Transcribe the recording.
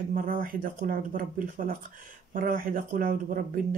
مرة واحدة قل أعوذ برب الفلق، مرة واحدة قل أعوذ برب.